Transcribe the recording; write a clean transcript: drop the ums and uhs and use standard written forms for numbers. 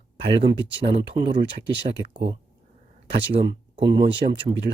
밝은 빛이 나는 통로를 찾기 시작했고 다시금 공무원 시험 준비를.